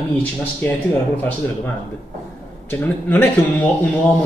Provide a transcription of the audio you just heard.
Amici maschietti dovrebbero farsi delle domande. Cioè, non è che un uomo